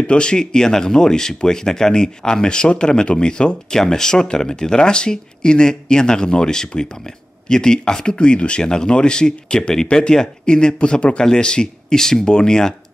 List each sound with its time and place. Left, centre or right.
0.0 s speech: centre